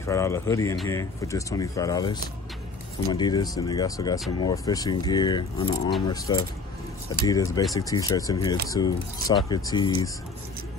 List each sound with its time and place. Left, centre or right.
0.0 s speech: centre